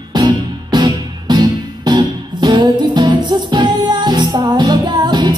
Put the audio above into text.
The defense is spray and style.